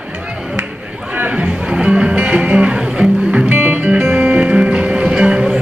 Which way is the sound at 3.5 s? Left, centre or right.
Right.